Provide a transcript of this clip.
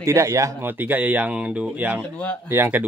Tidak ya, mau tiga ya, yang kedua.